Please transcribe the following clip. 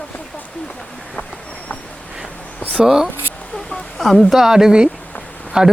So అంతా అడవి.